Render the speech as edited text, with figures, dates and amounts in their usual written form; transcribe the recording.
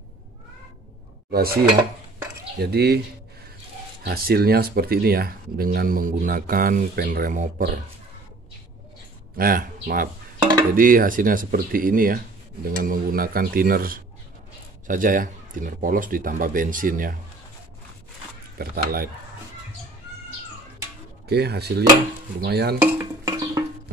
Ya. Jadi hasilnya seperti ini ya, dengan menggunakan pen remover. Nah, maaf. Jadi hasilnya seperti ini ya, dengan menggunakan thinner saja ya, thinner polos ditambah bensin ya, Pertalite. Oke, hasilnya lumayan.